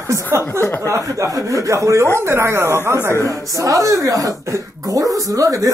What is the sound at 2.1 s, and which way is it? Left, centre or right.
Speech, right.